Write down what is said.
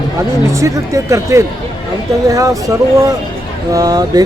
आणि निश्चितच ते करतील आणि त्याच्या ह्या सर्व.